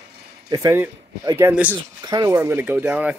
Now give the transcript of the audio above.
If any, again, this is kind of where I'm going to go down.